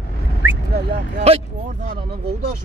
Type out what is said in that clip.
Hey! 10 sanyndan gowy da.